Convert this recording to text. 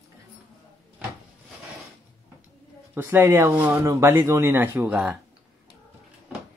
व स्लाइड या वं अन बाली च्वंगुलिं यानाः स्यू का।